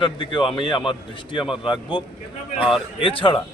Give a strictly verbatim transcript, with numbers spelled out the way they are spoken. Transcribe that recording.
দিকেও আমি আমার দৃষ্টি আমার রাখবো। আর এছাড়া।